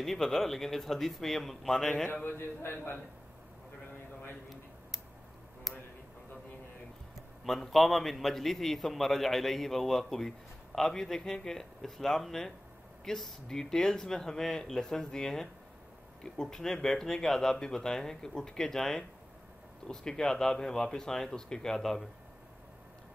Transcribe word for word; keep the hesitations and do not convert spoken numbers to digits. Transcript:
नहीं पता, लेकिन इस हदीस में ये माने हैं। मन क़ामा मिन मजलिसिही सुम्मा रजअ इलैहि फ़हुव अहक़्क़ु बिही। आप ये देखें कि इस्लाम ने किस डिटेल्स में हमें लेसन्स दिए हैं कि उठने बैठने के आदाब भी बताए हैं कि उठ के जाएं तो उसके क्या आदाब हैं, वापस आएँ तो उसके क्या आदाब हैं।